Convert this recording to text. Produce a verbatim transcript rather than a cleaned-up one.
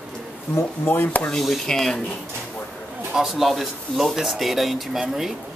More, more importantly, we can also load this, load this data into memory.